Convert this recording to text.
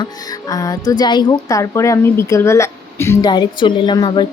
তো যাই হোক, তারপরে আমি বিকেলবেলা ডাইরেক্ট চলে এলাম আবার।